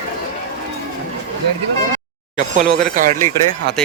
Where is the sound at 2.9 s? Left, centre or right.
Right.